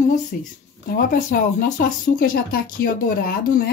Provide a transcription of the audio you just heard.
Com vocês. Então, ó, pessoal, nosso açúcar já tá aqui, ó, dourado, né?